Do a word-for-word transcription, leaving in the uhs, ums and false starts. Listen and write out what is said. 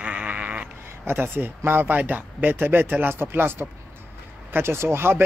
Wata sɛ ma vida bɛtɛ bɛtɛ, last stop, last stop. Ka kyerɛ sɛ ɔha.